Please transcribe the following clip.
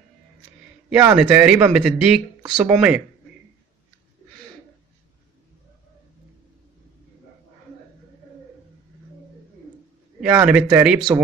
يعني تقريبا بتديك 700. يعني بالتقريب.